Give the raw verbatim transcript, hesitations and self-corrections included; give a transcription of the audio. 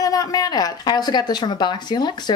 Not mad at. I also got this from a Boxylux, so